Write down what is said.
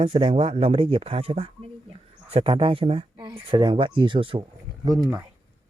นั่นแสดงว่าเราไม่ได้เหยียบคลัตช์ใช่ปะ ไม่ได้เหยียบ สตาร์ทได้ใช่ไหม ได้ แสดงว่าอีซูซุรุ่นใหม่